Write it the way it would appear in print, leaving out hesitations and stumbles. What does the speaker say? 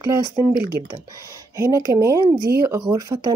شكلها simple جدا. هنا كمان دي غرفة.